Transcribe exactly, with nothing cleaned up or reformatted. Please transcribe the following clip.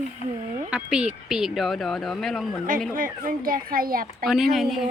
อ่ะปีกปีกเดี๋ยวเดี๋ยวเดี๋ยวแม่ลองหมุนได้ไหมลูก มันมันจะขยับไป อ๋อนี่ไงนี่ไง